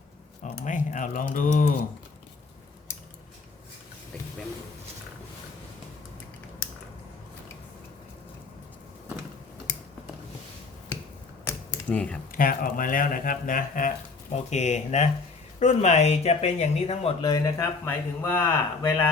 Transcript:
ออกไหมเอาลองดู นี่ครับ ฮะออกมาแล้วนะครับนะฮะโอเคนะ รุ่นใหม่จะเป็นอย่างนี้ทั้งหมดเลยนะครับ หมายถึงว่าเวลา